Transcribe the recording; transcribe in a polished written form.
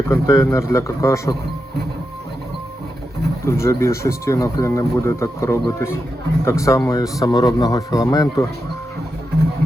Контейнер для какашок. Тут вже більше стінок, він не буде так коробитись. Так само і з саморобного філаменту.